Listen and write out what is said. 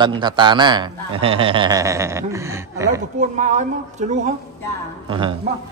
ដឹងថាតាណា ឥឡូវប្រពន្ធមកឲ្យមកជំនួសហ៎ ចា មក។